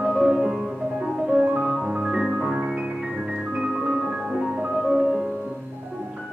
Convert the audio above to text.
(no speech)